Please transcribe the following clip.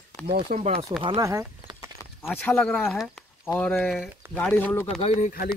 मौसम बड़ा सुहाना है, अच्छा लग रहा है। और गाड़ी हम लोग का गई नहीं, खाली।